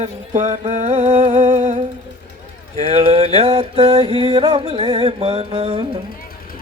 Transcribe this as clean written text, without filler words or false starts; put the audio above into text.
पण खेळल्यात ही रमले मन.